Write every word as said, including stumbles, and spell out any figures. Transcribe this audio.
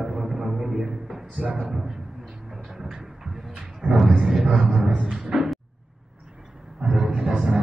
Teman-teman media, silakan Pak. Terima kasih Pak Marwas. Mari kita.